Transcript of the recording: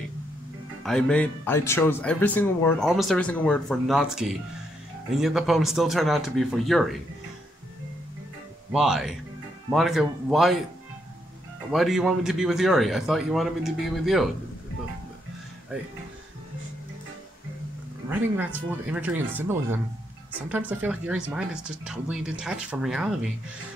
I chose every single word, almost every single word for Natsuki, and yet the poem still turned out to be for Yuri. Why? Monika, why do you want me to be with Yuri? I thought you wanted me to be with you. Writing that's full of imagery and symbolism. Sometimes I feel like Yuri's mind is just totally detached from reality.